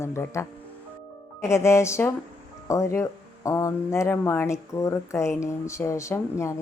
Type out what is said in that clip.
കേട്ടോ. ഏകദേശം ഒരു 1.5 മണിക്കൂർ കഴിഞ്ഞതിന് ശേഷം ഞാൻ.